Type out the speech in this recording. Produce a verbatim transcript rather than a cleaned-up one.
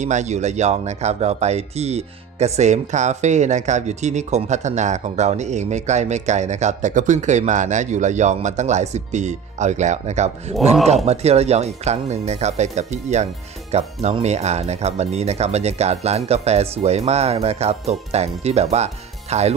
มาอยู่ระยองนะครับ เราไปที่เกษมคาเฟ่นะครับ อยู่ที่นิคมพัฒนาของเรานี่เองไม่ใกล้ไม่ไกลนะครับ แต่ก็เพิ่งเคยมานะ อยู่ระยองมาตั้งหลายสิบปีเอาอีกแล้วนะครับเหมือนกลับมาเที่ยวระยองอีกครั้งหนึ่งนะครับ ไปกับพี่เอียงกับน้องเมอานะครับ วันนี้นะครับบรรยากาศร้านกาแฟสวยมากนะครับ ตกแต่งที่แบบว่าถ่าย